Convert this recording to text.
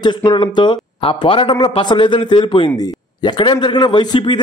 చేస్తుండటంతో ఆ పోరాటంలో పసలేదని తేలిపోయింది. ఎక్కడేం జరిగినా వైసీపీ.